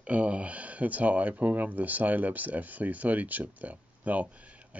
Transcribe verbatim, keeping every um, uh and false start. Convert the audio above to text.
Uh, that's how I program the SiLabs F three thirty chip there. Now, I